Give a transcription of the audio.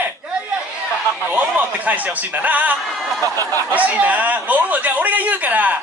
ウォウォって返してほしいんだな。欲しいな。ウォウォ。じゃあ俺が言うから。